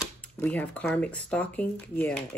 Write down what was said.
We have karmic stalking. Yeah,